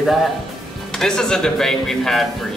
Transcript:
That? This is a debate we've had for